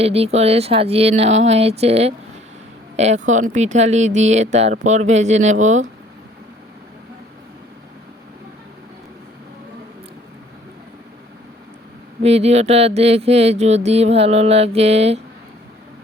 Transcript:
Ready করে সাজিয়ে নেওয়া হয়েছে। এখন পিঠালি দিয়ে তারপর ভেজে নেব। ভিডিওটা দেখে যদি ভালো লাগে।